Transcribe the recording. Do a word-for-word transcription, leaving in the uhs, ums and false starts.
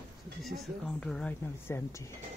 So this is the counter. Right now it's empty.